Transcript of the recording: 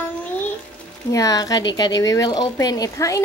Yeah, kadi, kadi. We will open it. Hain.